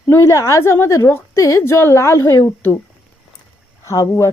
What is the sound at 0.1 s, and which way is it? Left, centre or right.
A woman's voice, left.